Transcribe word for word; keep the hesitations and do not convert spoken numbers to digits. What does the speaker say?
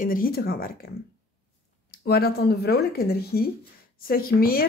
energie te gaan werken. Waar dat dan de vrouwelijke energie zich meer